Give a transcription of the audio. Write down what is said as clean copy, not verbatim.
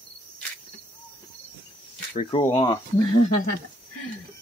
Pretty cool, huh?